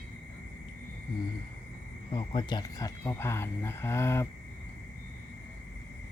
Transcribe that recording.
ก็จัดขัดก็ผ่านนะครับ